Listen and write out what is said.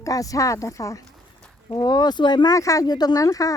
กาชาดนะคะ โอ้สวยมากค่ะ อยู่ตรงนั้นค่ะ